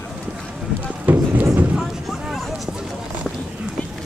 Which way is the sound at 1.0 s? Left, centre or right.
Right.